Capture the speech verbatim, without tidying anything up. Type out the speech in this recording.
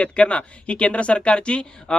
शेतकऱ्यांना ही केंद्र सरकारची.